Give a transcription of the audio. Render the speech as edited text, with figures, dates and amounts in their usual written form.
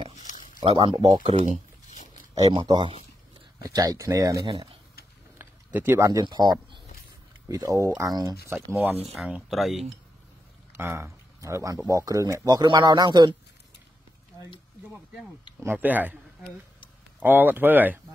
ឥឡូវបានបបរគ្រឿងអេមកតោះចែកគ្នានេះហ្នឹងទៅទៀតបានយើងថតវីដេអូអាំងសាច់មាន់អាំងត្រីអាហើយបានបបរគ្រឿងនេះបបរគ្រឿងបានមកណាធឿន យកមកផ្ទះ មកផ្ទះហើយអូគាត់ធ្វើហើយ។